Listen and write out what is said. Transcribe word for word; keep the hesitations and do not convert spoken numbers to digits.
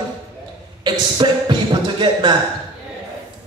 Expect people to get mad.